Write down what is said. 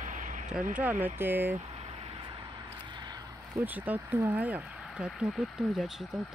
Chọn cho nó chè cô chỉ tao tua ấy à, cho tua cô tua cho chỉ tao.